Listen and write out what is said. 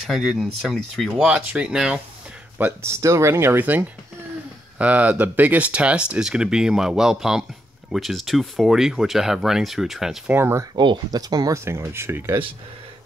673 watts right now, but still running everything. The biggest test is going to be my well pump, which is 240, which I have running through a transformer. Oh, that's one more thing I want to show you guys.